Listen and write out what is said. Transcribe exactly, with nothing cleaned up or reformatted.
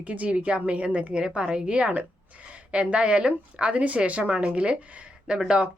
ജീവിക്കാം അമ്മേ എന്നൊക്കെ ഇങ്ങനെ പറയുകയാണ്. എന്തായാലും അതിനുശേഷമാണെങ്കിൽ നമ്മുടെ ഡോക്ടർ.